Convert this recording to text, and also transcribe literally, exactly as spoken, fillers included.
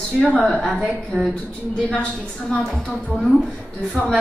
Sûr, avec toute une démarche qui est extrêmement importante pour nous de formation.